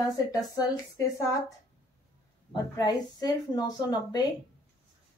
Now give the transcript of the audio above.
से टसल्स के साथ और प्राइस सिर्फ 990।